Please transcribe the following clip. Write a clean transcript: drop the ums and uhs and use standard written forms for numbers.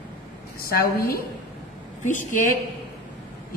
Sawi, fish cake.